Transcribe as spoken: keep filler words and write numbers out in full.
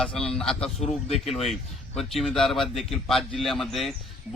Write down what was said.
असेल, आता सुरू देखील होईल. पश्चिम विदर्भात देखील पाच जिल्ह्यामध्ये.